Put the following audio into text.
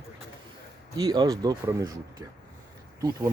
І аж до промежутки. Тут воно.